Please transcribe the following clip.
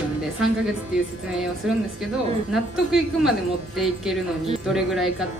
んで3ヶ月っていう説明をするんですけど、納得いくまで持っていけるのにどれぐらいか。